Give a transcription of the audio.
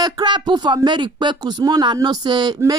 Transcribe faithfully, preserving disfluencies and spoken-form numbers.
Cry put for Mary Kpekus, Mona know say Mary.